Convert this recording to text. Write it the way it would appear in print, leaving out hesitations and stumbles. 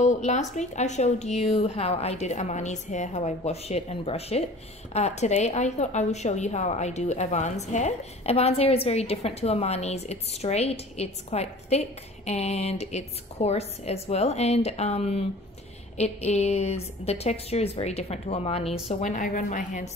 Last week I showed you how I did Amani's hair, how I wash it and brush it. Today I thought I would show you how I do Avaan's hair. Avaan's hair is very different to Amani's. It's straight, it's quite thick, and it's coarse as well. And the texture is very different to Amani's. So when I run my hands